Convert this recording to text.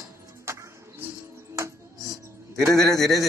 ଧୀରେ ଧୀରେ ଧୀରେ ଧୀରେ।